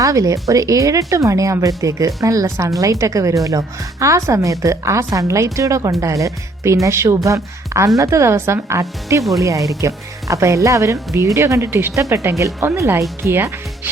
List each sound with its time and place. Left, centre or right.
0.0 s a woman's voice: right